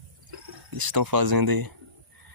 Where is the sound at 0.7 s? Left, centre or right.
Right.